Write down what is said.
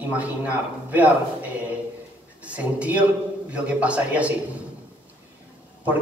Imaginar, ver, sentir lo que pasaría si.